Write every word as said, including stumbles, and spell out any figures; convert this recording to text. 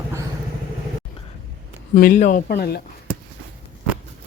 Mill open അല്ല.